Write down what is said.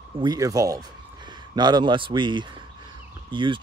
we evolve. Not unless we use